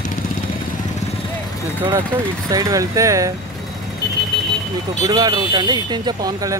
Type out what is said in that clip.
మీరు చూడొచ్చు, ఇటు సైడ్ వెళ్తే మీకు గుడివాడ రూట్ అండి. ఇటు నుంచే పవన్ కళ్యాణ్.